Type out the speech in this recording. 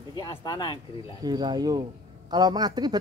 Iki Astana Girilayu. Girilayu. Kalau mengadeg.